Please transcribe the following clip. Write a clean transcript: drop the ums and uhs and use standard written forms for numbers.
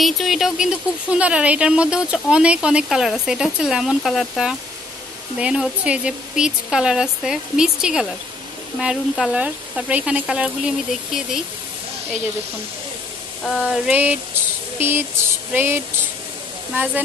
এই চুড়িটাও কিন্তু খুব সুন্দর, আর এটার মধ্যে হচ্ছে অনেক অনেক কালার আছে। এটা হচ্ছে লেমন কালারটা, দেন হচ্ছে এই যে পিচ কালার আছে, মিষ্টি colour, maroon colour. তারপরে এখানে কালারগুলি আমি দেখিয়ে দিই। এই যে দেখুন, red, pitch, red, magenta.